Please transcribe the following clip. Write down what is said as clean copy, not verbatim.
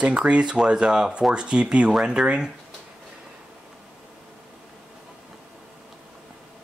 Increase was forced GPU rendering.